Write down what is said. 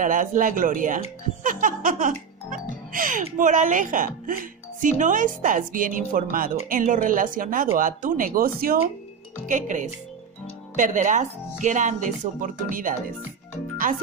La gloria. Moraleja, si no estás bien informado en lo relacionado a tu negocio, ¿qué crees? Perderás grandes oportunidades. Así.